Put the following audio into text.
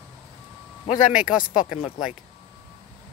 What does that make us fucking look like?